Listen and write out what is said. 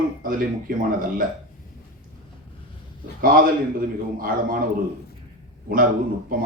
அதிலே முக்கியமானதல்ல. காதல் என்பது மிகவும் ஆழமான ஒரு உணர்வு, நுட்பமான.